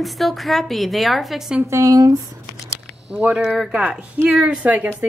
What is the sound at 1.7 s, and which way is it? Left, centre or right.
Speech, right.